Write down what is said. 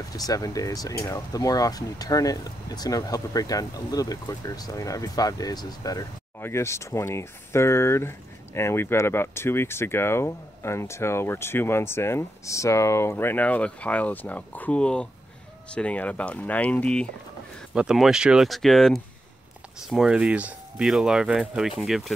To 7 days, you know, the more often you turn it, it's going to help it break down a little bit quicker. So, you know, every 5 days is better. August 23rd, and we've got about 2 weeks to go until we're 2 months in. So right now the pile is now cool, sitting at about 90, but the moisture looks good. Some more of these beetle larvae that we can give to